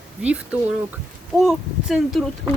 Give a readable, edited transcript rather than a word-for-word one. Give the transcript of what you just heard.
Вівторок. У центру. У